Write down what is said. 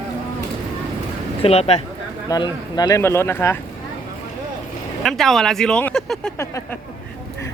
ขึ้นรถไป นอนนอนเล่นบนรถนะคะ น้ำเจ้าอะไรสิลง